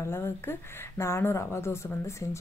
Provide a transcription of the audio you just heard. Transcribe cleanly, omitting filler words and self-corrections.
அளவுக்கு நானும் ரவா தோசை வந்து செஞ்சு.